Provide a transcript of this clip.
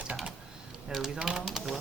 자, 여기서 이거.